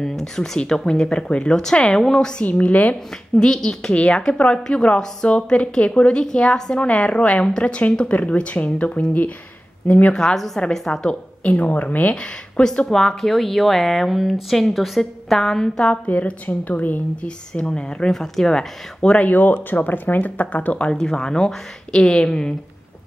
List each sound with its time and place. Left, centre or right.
0.0 s speech: centre
2.4 s a woman's voice: left
3.3 s speech: centre
3.9 s a woman's voice: left
10.1 s speech: centre
11.4 s a woman's voice: left
12.6 s speech: centre
16.1 s speech: left
17.6 s speech: centre
19.2 s speech: left
20.9 s speech: centre